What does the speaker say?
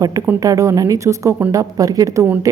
పట్టుకుంటాడోనని చూసుకోకుండా పరిగెడుతూ ఉంటే.